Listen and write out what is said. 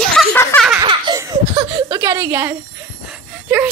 Look at it again. There's